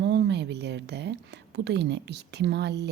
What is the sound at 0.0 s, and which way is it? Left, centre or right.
A woman's voice, right.